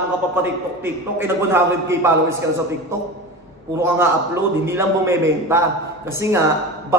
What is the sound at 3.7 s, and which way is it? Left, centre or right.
A man's voice, centre.